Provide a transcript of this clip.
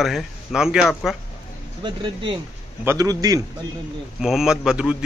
हैं। नाम क्या है आपका? बदरुद्दीन। बदरुद्दीन, मोहम्मद बदरुद्दीन।